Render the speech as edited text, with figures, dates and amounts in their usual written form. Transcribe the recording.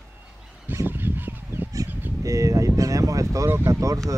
Ahí tenemos el toro 14.